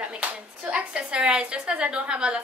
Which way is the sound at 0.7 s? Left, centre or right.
Right.